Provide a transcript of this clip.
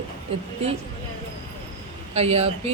എത്തി. കയ്യാപ്പി.